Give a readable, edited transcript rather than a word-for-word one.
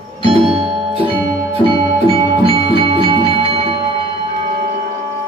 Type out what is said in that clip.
(no speech)